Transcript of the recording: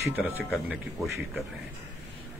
अच्छी तरह से करने की कोशिश कर रहे हैं।